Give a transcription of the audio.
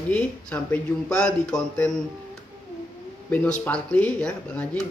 Lagi, sampai jumpa di konten Beno Sparkly ya, Bang Haji.